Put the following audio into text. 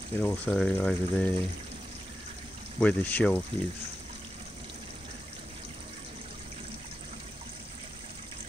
And also over there where the shelf is.